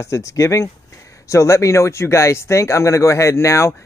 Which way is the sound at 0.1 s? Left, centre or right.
Left.